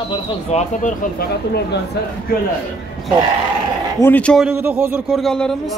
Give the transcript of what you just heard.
Bir xil, zoti bir xil, faqat ulardan sal ukalari. Xo'p. Bu necha oyligida hozir ko'rganlarimiz?